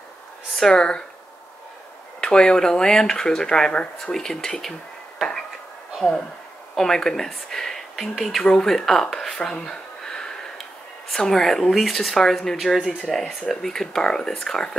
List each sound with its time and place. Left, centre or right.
0.7 s speech: centre
2.1 s speech: centre
6.0 s speech: centre
7.9 s speech: centre
9.5 s a sound: centre
11.1 s speech: centre